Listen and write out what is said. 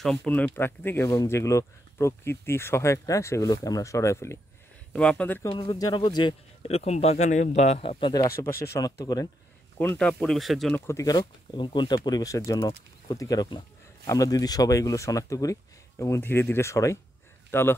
সম্পূর্ণই প্রাকৃতিক এবং যেগুলো প্রকৃতি সহায়ক না সেগুলোকে আমরা সরায় ফেলি। এবং আপনাদেরকে অনুরোধ জানাবো যে এরকম বাগানে বা আপনাদের আশেপাশে শনাক্ত করেন কোনটা পরিবেশের জন্য ক্ষতিকারক এবং কোনটা পরিবেশের জন্য ক্ষতিকারক না। আমরা যদি সবাই এগুলো শনাক্ত করি এবং ধীরে ধীরে সরাই তাহলে।